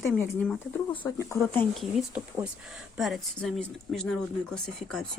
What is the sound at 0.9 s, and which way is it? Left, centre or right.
Speech, centre.